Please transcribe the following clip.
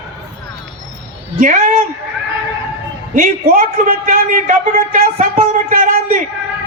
జ్ఞానం నీ కోట్లు పెట్టా, నీ డబ్బు పెట్టా, సంపద పెట్టారా అంది.